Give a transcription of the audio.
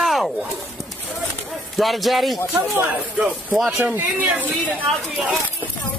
Now! Got it, Jaddy? Come on. Go. Watch him. In there bleeding out.